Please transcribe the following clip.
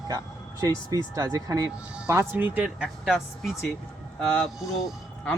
সেই স্পিচটা যেখানে 5 মিনিটের একটা স্পিচে পুরো।